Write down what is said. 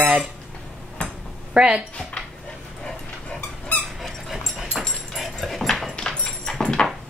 Fred. Fred.